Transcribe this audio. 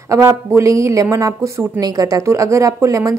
अब आप बोलेंगे लेमन आपको सूट नहीं करता, तो अगर आपको लेमन